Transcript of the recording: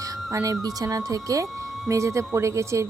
মানে বিছানা থেকে মেঝেতে পড়ে গেছে।